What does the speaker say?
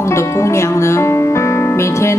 的姑娘呢，每天。